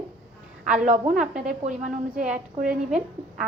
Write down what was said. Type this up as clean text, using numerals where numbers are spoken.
আর লবণ আপনাদের পরিমাণ অনুযায়ী অ্যাড করে নেবেন।